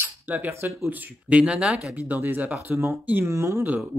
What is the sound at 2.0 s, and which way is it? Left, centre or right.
Speech, right.